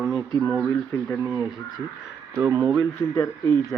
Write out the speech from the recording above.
আমি একটি Mobil filter নিয়ে এসেছি। তো মোবিল ফিল্টার এই।